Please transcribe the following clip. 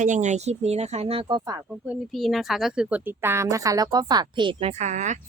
ยังไงคลิปนี้นะคะน่าก็ฝากเพื่อนๆพี่ๆนะคะ ก็คือกดติดตามนะคะ แล้วก็ฝากเพจนะคะ